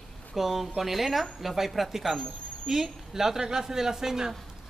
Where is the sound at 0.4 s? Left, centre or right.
Centre.